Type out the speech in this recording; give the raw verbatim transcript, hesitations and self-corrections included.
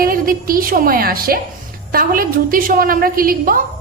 যদি টি সময়ে আসে, তাহলে দ্রুতি সমান আমরা কি লিখব?